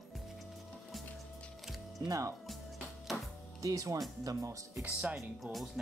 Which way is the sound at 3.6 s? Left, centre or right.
Right.